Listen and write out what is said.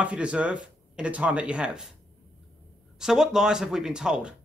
You deserve in the time that you have. So what lies have we been told?